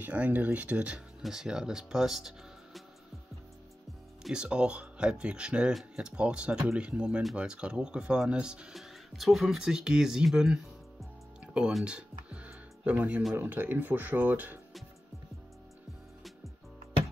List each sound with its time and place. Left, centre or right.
0.0 s speech: centre
4.2 s speech: centre